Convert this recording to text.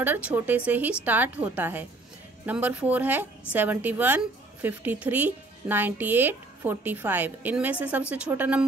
Order छोटे से ही start होता है। नंबर 4 है 71, 53, 98, 45। इनमें से सबसे छोटा नंबर।